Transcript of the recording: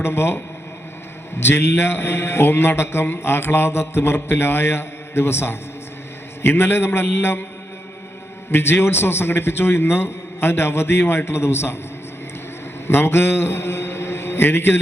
ജില്ല ഒന്നടക്കം ആഹ്ലാദ തിമർപ്പിലായ ദിവസമാണ്. ഇന്നലെ നമ്മളെല്ലാം വിജയോത്സവം സംഘടിപ്പിച്ചു. ഇന്ന് അതിന്റെ അവധിയുമായിട്ടുള്ള ദിവസമാണ്. എനിക്കിതിൽ.